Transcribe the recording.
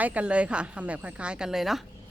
ายๆกันเลยค่ะทำแบบคล้ายๆกันเลยเนาะ